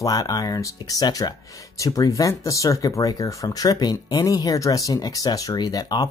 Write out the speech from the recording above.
Flat irons, etc. To prevent the circuit breaker from tripping, any hairdressing accessory that